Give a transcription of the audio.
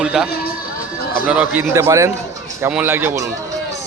ফুলটা আপনারাও কিনতে পারেন। কেমন লাগছে বলুন।